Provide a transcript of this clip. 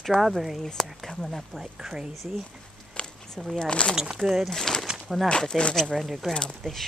Strawberries are coming up like crazy. So we ought to get a good, well, not that they were ever underground, but they sure.